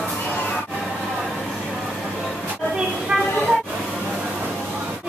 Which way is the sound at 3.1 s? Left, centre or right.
Centre.